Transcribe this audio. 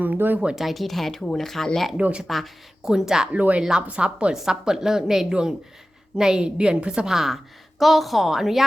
ด้วยหัวใจที่แท้ทรูนะคะ และดวงชะตาคุณจะรวยรับทรัพย์เปิดทรัพย์เปิดเลิกในดวง ในเดือนพฤษภา ก็ขออนุญาต